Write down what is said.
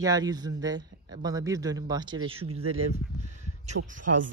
Yeryüzünde bana bir dönüm bahçe ve şu güzel ev çok fazla.